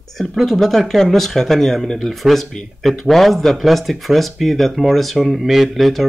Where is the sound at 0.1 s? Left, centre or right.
Centre.